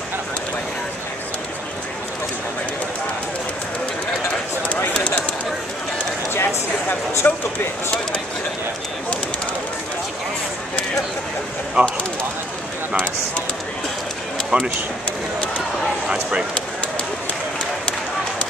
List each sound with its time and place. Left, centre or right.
6.3 s a sound: left
11.8 s speech: centre
14.5 s speech: right
16.1 s speech: centre